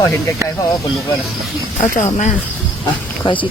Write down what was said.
พ่อเห็นไกลๆพ่อก็ขนลุกแล้วนะ เอาจอบมา ข่อยสิ